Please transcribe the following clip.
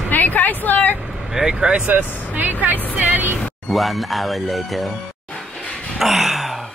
Merry Chrysler! Merry Crisis! Merry Crisis, Daddy! 1 hour later.